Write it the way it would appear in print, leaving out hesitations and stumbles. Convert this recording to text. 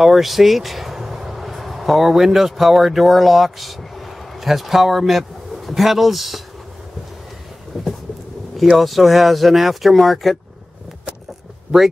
Power seat, power windows, power door locks. It has power pedals. He also has an aftermarket brake.